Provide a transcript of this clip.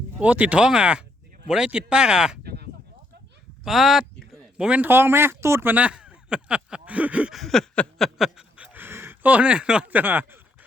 โอ้ติดท้องอ่ะบ่ได้ติดปากอ่ะ ปาด บ่แม่นท้องไหมตูดมันนะ โอ้แน่นอนจังอ่ะ